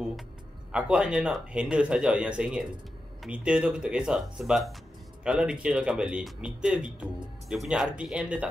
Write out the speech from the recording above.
Aku hanya nak handle saja yang senget tu. Meter tu aku tak kisah, sebab kalau dikirakan balik, meter V2 dia punya RPM dia tak.